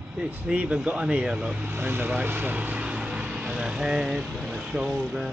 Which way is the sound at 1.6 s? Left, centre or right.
Right.